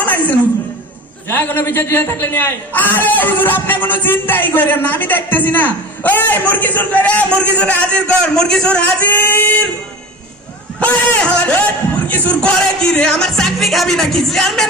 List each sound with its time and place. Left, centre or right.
0.0 s a sound: left
1.3 s a man's voice: left; by 9.0 s centre
9.0 s singing: left
11.2 s speech: left
12.4 s speech: centre